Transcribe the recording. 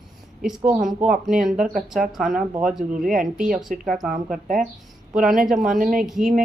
इसको हमको अपने अंदर कच्चा खाना बहुत ज़रूरी है, एंटीऑक्सीडेंट का काम करता है। पुराने ज़माने में घी में।